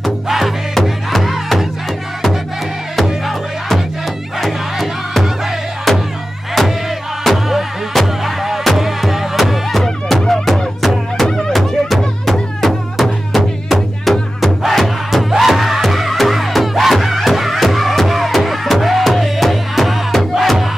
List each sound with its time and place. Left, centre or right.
0.0 s music: centre
3.3 s music: centre
7.2 s music: centre